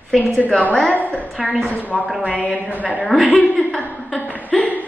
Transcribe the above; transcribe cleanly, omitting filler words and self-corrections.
Thing to go with. Tyron is just walking away in his bedroom right now.